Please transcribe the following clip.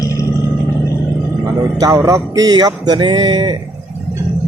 มาดูเจ้าร็อกกี้ครับตัวนี้